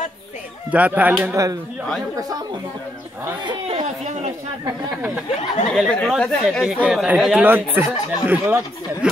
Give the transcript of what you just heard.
Ya está saliendo el... Del closet, dije que El closet. Del closet.